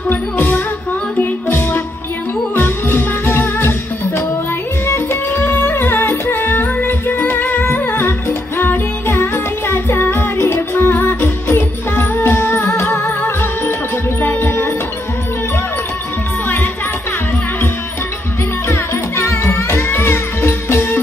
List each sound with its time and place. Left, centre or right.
0.1 s music: left
2.5 s music: left
4.8 s music: left
6.8 s music: left
10.3 s music: left
10.9 s music: left
11.2 s music: left
11.9 s music: left
13.2 s music: left
18.7 s music: left